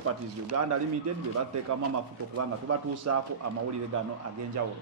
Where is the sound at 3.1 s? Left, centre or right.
Right.